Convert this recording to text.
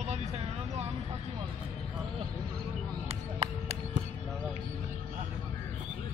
আমি।